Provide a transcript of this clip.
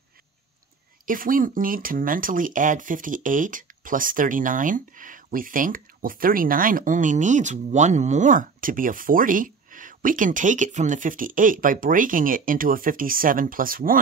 If we need to mentally add 58 plus 39, we think, well, 39 only needs one more to be a 40. We can take it from the 58 by breaking it into a 57 plus 1.